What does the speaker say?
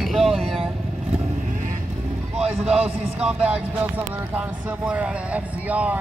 Bill here. Boys of the OC Scumbags built something kind of similar out of FZR.